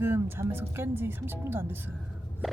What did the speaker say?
지금 잠에서 깬 지 30분도 안 됐어요.